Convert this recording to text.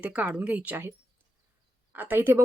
ते काढून घ्यायचे आहेत. आता इथे.